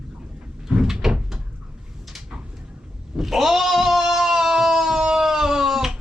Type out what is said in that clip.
Oh!